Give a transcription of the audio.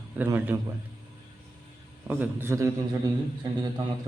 এদের melting point. ওকে, 200 থেকে 300 degree centigrade তাপমাত্রা।